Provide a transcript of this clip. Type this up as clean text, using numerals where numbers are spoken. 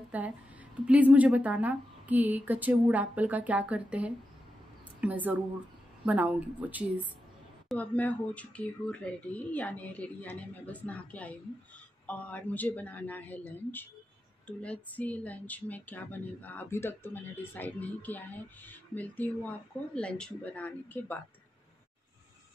लगता है। तो प्लीज़ मुझे बताना कि कच्चे वुड एप्पल का क्या करते हैं, मैं ज़रूर बनाऊंगी वो चीज़। तो अब मैं हो चुकी हूँ रेडी, यानी मैं बस नहा के आई हूँ और मुझे बनाना है लंच। तो let's see lunch में क्या बनेगा, अभी तक तो मैंने डिसाइड नहीं किया है। मिलती हूँ आपको लंच बनाने के बाद।